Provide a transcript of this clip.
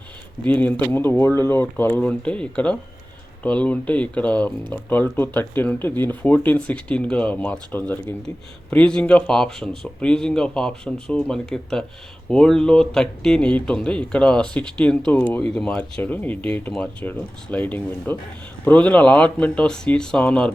దీని ఇంతకుముందు ఓల్డ్లో 12 ఉంటే ఇక్కడ 12 ఉంటే ఇక్కడ 12 to 13 ఉంటే దీన్ని 14-16గా మార్చడం జరిగింది. Freezing of options మనకి ఓల్డ్లో 13-8 ఉంది, ఇక్కడ 16th ఇది మార్చాడు, ఈ డేట్ మార్చాడు. Sliding window. Provisional allotment of seats on or.